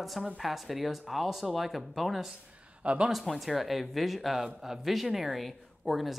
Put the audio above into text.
Some of the past videos. I also like a bonus points here, a visionary organization.